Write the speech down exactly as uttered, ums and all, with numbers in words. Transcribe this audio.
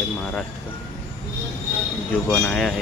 महाराष्ट्र का जो बनाया है।